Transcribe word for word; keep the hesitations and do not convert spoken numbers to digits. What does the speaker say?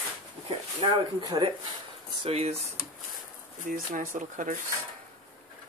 Okay, now we can cut it. So use these nice little cutters.